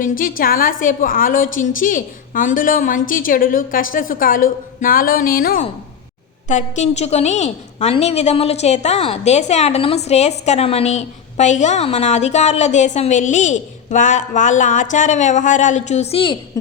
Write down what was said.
గురించి చాలాసేపు ఆలోచించి అందులో మంచి చెడులు, కష్టసుఖాలు నాలో నేను తర్కించుకొని అన్ని విధముల చేత దేశాటనము శ్రేయస్కరమని, పైగా మన అధికారుల దేశం వెళ్ళి వాళ్ళ ఆచార వ్యవహారాలు చూసి.